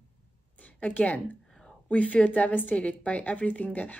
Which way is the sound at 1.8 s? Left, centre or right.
Left.